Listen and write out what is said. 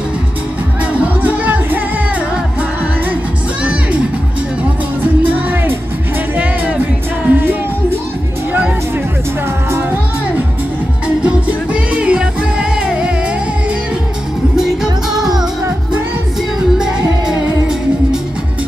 And hold your head up high. Sing for tonight and every night. You're a superstar. And don't you be afraid. Think of all the friends you made.